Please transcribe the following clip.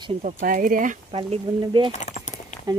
પપ્પા આવી રહ્યા પાલી બંને બે. અને.